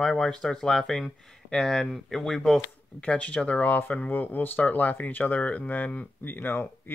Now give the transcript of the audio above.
My wife starts laughing, and we both catch each other off, and we'll start laughing at each other, and then, you know,